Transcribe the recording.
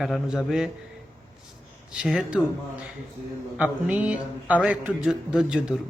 কাটানো যাবে। সেহেতু আপনি আরও একটু ধৈর্য ধরুন।